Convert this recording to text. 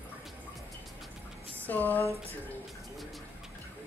Salt.